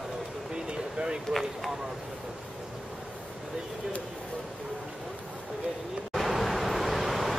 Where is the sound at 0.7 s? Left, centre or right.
Right.